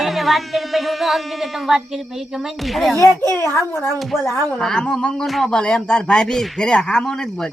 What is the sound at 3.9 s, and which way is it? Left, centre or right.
Speech, centre.